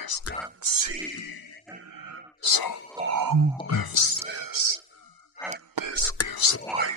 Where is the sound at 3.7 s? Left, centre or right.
Left.